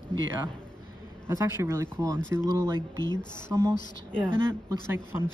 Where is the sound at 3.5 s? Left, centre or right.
Centre.